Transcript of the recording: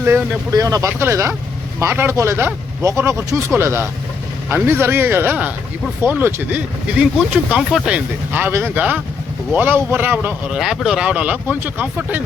లేనప్పుడు ఏమైనా బతకలేదా? మాట్లాడుకోలేదా? ఒకరినొకరు చూసుకోలేదా? అన్నీ జరిగాయి కదా. ఇప్పుడు ఫోన్లు వచ్చింది, ఇది ఇంకొంచెం కంఫర్ట్ అయింది. ఆ విధంగా ఓలా ఊబర్ రావడం, ర్యాపిడో రావడం వల్ల కొంచెం కంఫర్ట్ అయింది.